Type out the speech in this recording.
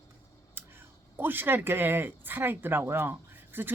꽃이가 이렇게 살아있더라고요. 그래서.